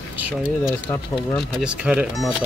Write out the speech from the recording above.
Show you that it's not programmed. I just cut it. I'm out the